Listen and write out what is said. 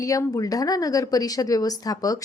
बुलढाणा नगर परिषद व्यवस्थापक.